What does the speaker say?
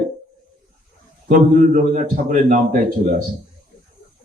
কবিগুরু রবীন্দ্রনাথ ঠাকুরের নামটাই চলে আসে।